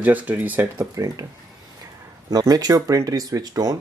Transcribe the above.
Just reset the printer. Now make sure printer is switched on.